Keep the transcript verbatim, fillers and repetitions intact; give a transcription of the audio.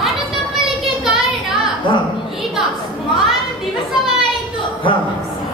ನಾನು ತಪ್ಪಲಿಕ್ಕೆ ಕಾರಣ ಹಾ. ಈಗ ಸುಮಾರು ದಿವಸವಾಯಿತು. ಹಾ.